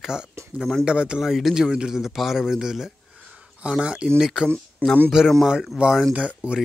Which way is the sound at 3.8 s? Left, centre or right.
Right.